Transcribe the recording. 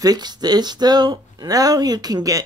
Fix this though, now you can get